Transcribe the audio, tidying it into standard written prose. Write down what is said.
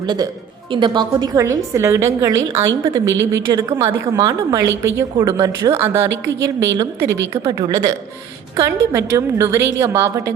இந்த பகுதிகளில் சில இடங்களில் 50 மில்லிமீட்டருக்கும் அதிகமான மழை பெய்யக்கூடும் என்று அந்த அறிக்கையில் மேலும் தெரிவிக்கப்பட்டுள்ளது. கண்டி மற்றும் நுவரேலியா மாவட்டங்களில்.